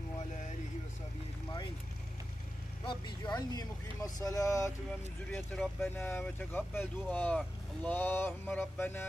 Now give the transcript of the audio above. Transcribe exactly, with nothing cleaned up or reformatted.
Ve ala alihi ve sahbihi ecmaîn. Rabbi ic'alni mukimas salati ve min zürriyeti Rabbena ve tekabbel dua. Allahümme Rabbena.